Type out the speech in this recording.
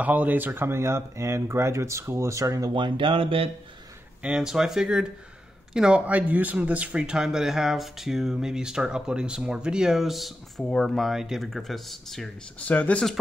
Holidays are coming up and graduate school is starting to wind down a bit. And so I figured, you know, I'd use some of this free time that I have to maybe start uploading some more videos for my David Griffiths series. So this is